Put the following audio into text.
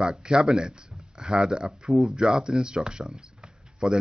Fact, Cabinet had approved drafting instructions for the